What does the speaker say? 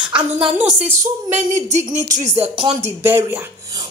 And una know say so many dignitaries dey come the burial.